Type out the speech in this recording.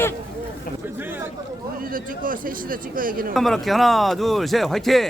우리도 찍고 셋이도 찍고 여기는. 한번 할게. 하나, 둘, 셋, 화이팅!